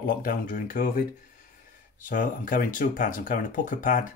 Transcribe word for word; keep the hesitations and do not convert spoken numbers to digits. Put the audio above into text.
Lockdown during COVID. So I'm carrying two pads. I'm carrying a Pukka pad.